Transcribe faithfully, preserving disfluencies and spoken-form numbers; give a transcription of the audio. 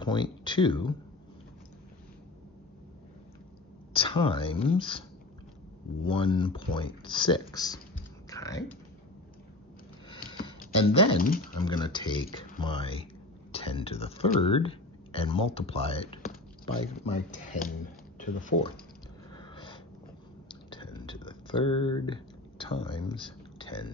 point two times one point six, okay? And then I'm gonna take my ten to the third and multiply it by my ten to the fourth. ten to the third times ten.